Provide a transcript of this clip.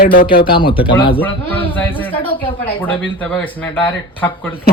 डोक्यावर काम होतं का माझं? पळत पळत पळत जायचं. नुसतं डोक्यावर पडायचं. पुढे भिंत बघायची नाही, डायरेक्ट ठापकन.